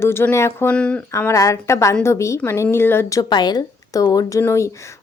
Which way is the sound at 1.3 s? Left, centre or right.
Left.